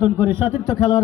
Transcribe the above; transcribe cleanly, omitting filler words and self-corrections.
করে সতীর্থ খেলোয়াড়।